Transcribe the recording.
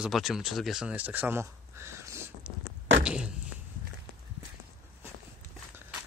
Zobaczymy, czy z drugiej strony jest tak samo.